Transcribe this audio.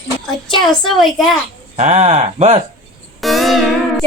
अच्छा, असं होय का? हा, बस.